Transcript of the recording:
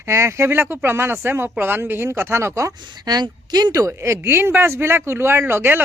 সেইবিলাকো প্ৰমাণ আছে, মই প্ৰমাণবিহীন কথা নকওঁ। কিন্তু এই গ্ৰীণ বাছবিলাক ওলোৱাৰ লগে লগে।